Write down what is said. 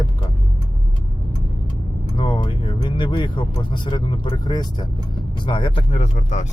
Ну, він не виїхав на середину перехрестя. Не знаю, я б так не розвертався.